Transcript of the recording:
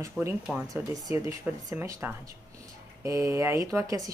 Por enquanto, se eu descer, eu deixo pra descer mais tarde. Aí tô aqui assistindo.